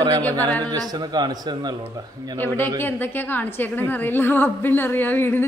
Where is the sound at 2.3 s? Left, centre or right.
Left.